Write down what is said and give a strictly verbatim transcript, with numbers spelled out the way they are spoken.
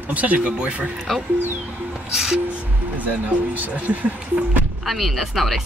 I'm such a good boyfriend. Oh. Is that not what you said? I mean, that's not what I